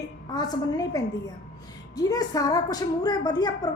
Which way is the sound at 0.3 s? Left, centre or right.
Centre.